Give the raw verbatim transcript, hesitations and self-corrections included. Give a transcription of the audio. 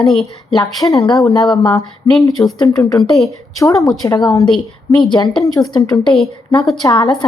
అని లక్షణంగా ఉన్నావమ్మా. నిన్ను చూస్తుంటుంటుంటే చూడముచ్చటగా ఉంది. మీ జంటను చూస్తుంటుంటే నాకు చాలా.